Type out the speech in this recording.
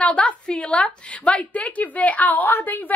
Da fila, vai ter que ver a ordem.